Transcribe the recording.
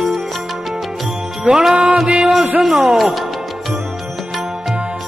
ઘણા દિવસનો.